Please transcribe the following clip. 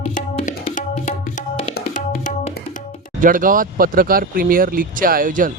जळगावात पत्रकार प्रीमियर लीगचे आयोजन.